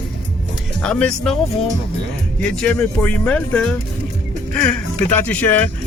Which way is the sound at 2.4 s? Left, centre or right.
Centre.